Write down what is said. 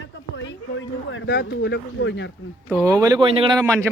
ഇതാ തൂലൊക്കെ കൊഴിഞ്ഞിറക്കണം. തോവല് കൊഴിഞ്ഞിക്കണ മനുഷ്യൻ.